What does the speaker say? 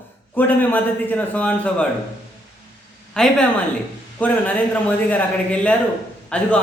కూటమి మద్దతు ఇచ్చిన so and so వాడు అయిపోయా. మళ్ళీ కూటమి నరేంద్ర మోదీ గారు అక్కడికి వెళ్ళారు, అదిగో.